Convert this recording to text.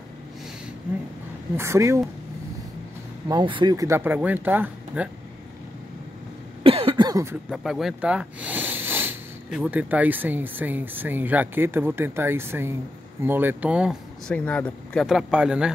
Um frio, mas um frio que dá para aguentar, né? Um frio que dá para aguentar. Eu vou tentar ir sem jaqueta, vou tentar ir sem moletom, sem nada, porque atrapalha, né?